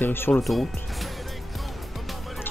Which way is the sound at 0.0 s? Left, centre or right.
Left.